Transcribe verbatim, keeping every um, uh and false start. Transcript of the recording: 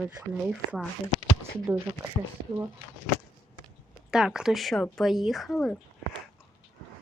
І фари. Це дуже красиво. Так, ну що, поїхали?